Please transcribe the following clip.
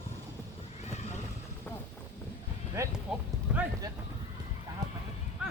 7 6 7.